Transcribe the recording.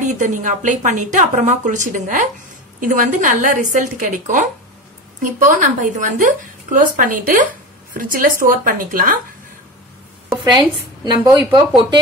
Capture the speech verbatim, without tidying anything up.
இதை நீங்க அப்ளை பண்ணிட்டு அப்புறமா குளிச்சிடுங்க. இது வந்து நல்ல ரிசல்ட் கிடைக்கும். இப்போ நம்ம இது வந்து க்ளோஸ் பண்ணிட்டு ஃப்ரிட்ஜில் ஸ்டோர் பண்ணிக்கலாம். ஃப்ரெண்ட்ஸ், நம்ம இப்போ பொட்டேட்டோ.